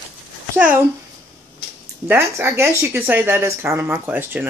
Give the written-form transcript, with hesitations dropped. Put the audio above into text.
So, that's, I guess you could say that is kind of my question.